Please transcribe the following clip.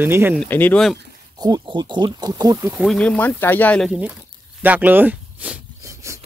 ทีนี้เห็นไอ้นี่ด้วยคูดคูดคูดคูดคูดคูดอย่างงี้มันใจใหญ่เลยทีนี้ ดักเลย